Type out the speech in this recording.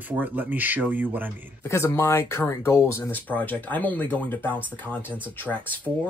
For it, let me show you what I mean. Because of my current goals in this project, I'm only going to bounce the contents of tracks 4